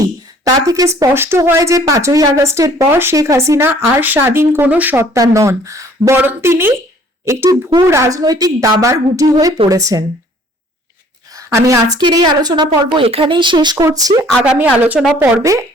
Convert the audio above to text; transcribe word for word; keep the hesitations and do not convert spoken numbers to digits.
তা থেকে স্পষ্ট হয় যে পাঁচই আগস্টের পর শেখ হাসিনা আর স্বাধীন কোনো সত্তা নন, বরং তিনি একটি ভূ রাজনৈতিক দাবার গুটি হয়ে পড়েছেন। আমি আজকের এই আলোচনা পর্ব এখানেই শেষ করছি। আগামী আলোচনা পর্বে।